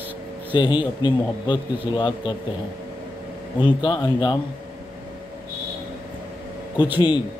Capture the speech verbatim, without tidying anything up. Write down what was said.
से ही अपनी मोहब्बत की शुरुआत करते हैं, उनका अंजाम कुछ ही।